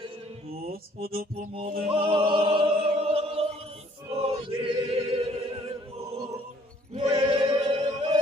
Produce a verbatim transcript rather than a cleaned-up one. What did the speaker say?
Господу помолимо. Господи.